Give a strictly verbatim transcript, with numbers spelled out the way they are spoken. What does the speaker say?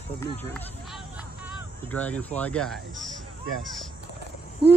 Of New Jersey. The Dragonfly Guys. Yes.